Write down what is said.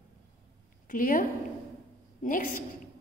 Clear? Next.